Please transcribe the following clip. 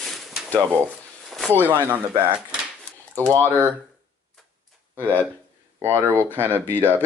Double. Fully lined on the back. The water, look at that. Water will kind of beat up.